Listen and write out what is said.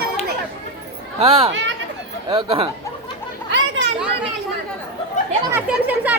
हा का? हे बघा, सेम सेम.